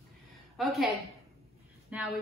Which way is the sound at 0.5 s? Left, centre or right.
Centre.